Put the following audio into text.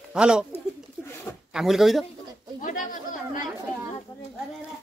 હાલો, આ મૂલ કવિ તો.